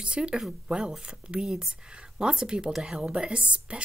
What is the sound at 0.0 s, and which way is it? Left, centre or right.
Speech, centre.